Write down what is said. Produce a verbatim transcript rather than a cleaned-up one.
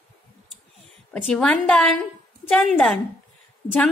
પછી વંદન, ચંદન.